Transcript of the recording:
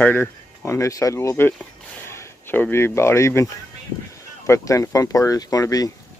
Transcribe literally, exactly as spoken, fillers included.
Tighter on this side a little bit, so it'll be about even. But then the fun part is gonna be